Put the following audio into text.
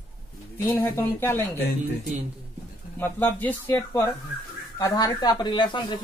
3 है तो हम क्या लेंगे? 3 3। मतलब जिस सेट पर आधारित आप रिलेशन।